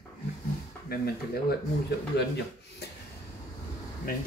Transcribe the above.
Men man kan lave alt muligt ud af den jo. Men.